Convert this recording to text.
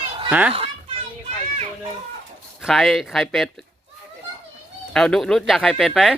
ฮะ ไข่เป็ด เอาดูรู้จักไข่เป็ดไหม?